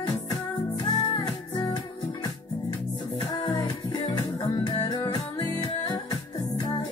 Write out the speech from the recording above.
Some time to survive you. I'm better on the other side.